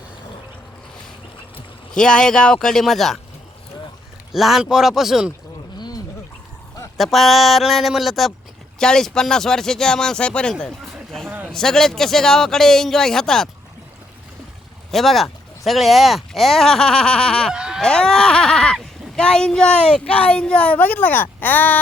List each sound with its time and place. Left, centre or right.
1.9 s speech: centre
4.3 s speech: centre
6.9 s speech: centre
11.3 s a sound: right
11.5 s speech: centre
14.8 s speech: centre
17.5 s a sound: centre
17.8 s speech: centre